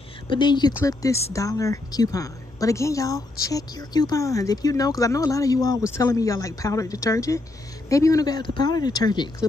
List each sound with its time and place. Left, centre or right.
0.3 s a woman's voice: centre